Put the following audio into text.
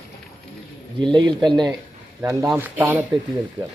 ജില്ലയിൽ തന്നെ രണ്ടാം സ്ഥാനത്തെത്തി നിൽക്കുകയാണ്.